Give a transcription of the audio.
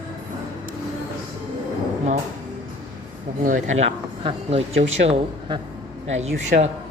Một người thành lập ha, người chủ sở hữu ha, là user.